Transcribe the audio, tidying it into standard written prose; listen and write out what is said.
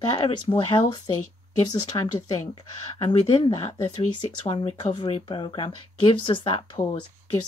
Better, it's more healthy, gives us time to think. And within that, the 361 recovery program gives us that pause, gives